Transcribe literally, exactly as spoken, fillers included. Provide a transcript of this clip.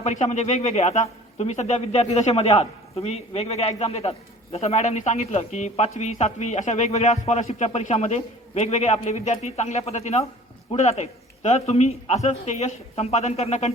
परीक्षा म्हणजे वेगवेगळे. आता तुम्ही सध्या विद्यार्थी दशेमध्ये आहात, तुम्ही वेगवेगळ्या एक्झाम देतात. जसं मॅडमनी सांगितलं की पाचवी, सातवी अशा वेगवेगळ्या स्कॉलरशिपच्या परीक्षामध्ये वेगवेगळे आपले विद्यार्थी चांगल्या पद्धतीनं पुढे जात आहेत. तर तुम्ही असंच ते यश संपादन करणं.